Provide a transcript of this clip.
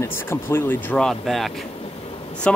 It's completely drawed back. Some